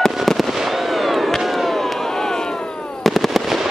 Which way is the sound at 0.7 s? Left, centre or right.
Centre.